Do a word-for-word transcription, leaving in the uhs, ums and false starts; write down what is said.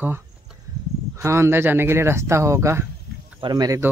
हाँ, अंदर जाने के लिए रास्ता होगा, पर मेरे दो।